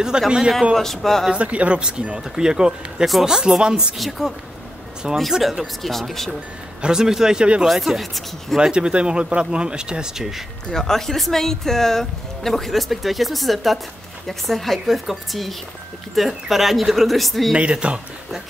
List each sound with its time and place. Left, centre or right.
0.1 s speech: centre
0.7 s speech: centre
1.3 s speech: right
5.3 s speech: centre
6.8 s speech: centre
7.6 s speech: centre
8.5 s speech: centre
10.7 s speech: centre
17.6 s speech: right